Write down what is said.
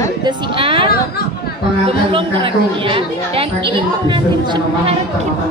Gesikan Gemulung keren ya. Dan ini pengantin Sekar.